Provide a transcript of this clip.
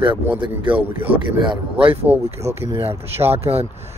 Grab one thing and go. We can hook in and out of a rifle. We can hook in and out of a shotgun.